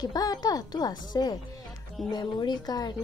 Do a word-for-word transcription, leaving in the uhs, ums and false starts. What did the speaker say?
কিবা এটাতো আছে মেমৰিৰ কাৰণে।